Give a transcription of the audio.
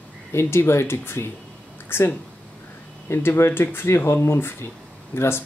Antibiotic free, দেখছেন, antibiotic free, hormone free grass.